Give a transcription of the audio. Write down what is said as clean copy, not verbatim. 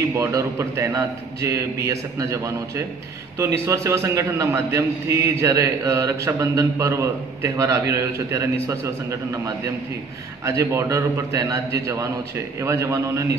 Border ઉપર તૈનાત જે બીએસએફના જવાનો છે, તો નિસ્વાર્થ સેવા સંગઠનના માધ્યમથી જ્યારે રક્ષાબંધન પર્વ તહેવાર આવી રહ્યો છે ત્યારે નિસ્વાર્થ સેવા સંગઠનના માધ્યમથી આજે બોર્ડર ઉપર તૈનાત જે જવાનો છે એવા જવાનોને.